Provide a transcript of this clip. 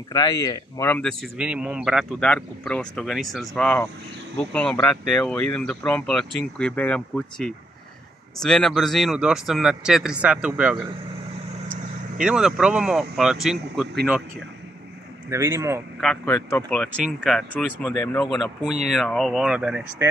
Kraj je, moram da se izvinim mom bratu Darku prvo što ga nisam zvao. Bukvalno, brate, evo, idem da probam palačinku i begam kući. Sve na brzinu, došao sam na 4 sata u Beograd. Idemo da probamo palačinku kod Pinokija. Da vidimo kako je to palačinka, čuli smo da je mnogo napunjena, ovo ono, da ne šteti.